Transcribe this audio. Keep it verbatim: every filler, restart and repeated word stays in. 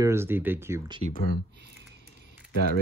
Here's the big cube G perm that.